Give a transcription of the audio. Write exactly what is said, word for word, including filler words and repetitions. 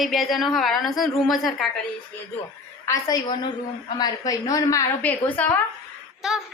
બે જણો હવારાનો છે ને રૂમ જ સરખા કરીએ છીએ. જુઓ, આ સહીવોનો રૂમ અમારા ભાઈનો અને મારો ભેગો છે હો. તો.